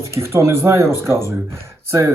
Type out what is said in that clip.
Хто не знає, розказую. Це